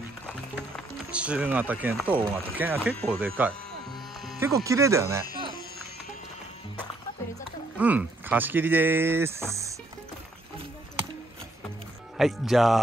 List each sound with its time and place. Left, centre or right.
0.6 s music: centre
2.1 s speech: centre
7.7 s speech: centre
12.2 s speech: centre